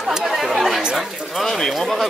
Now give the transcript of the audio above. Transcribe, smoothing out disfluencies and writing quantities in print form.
Non capito, ma.